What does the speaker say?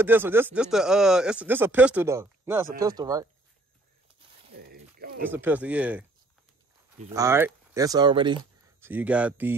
This one, this a pistol though. No, it's a pistol, right? It's a pistol, yeah. All right, that's already. So you got the.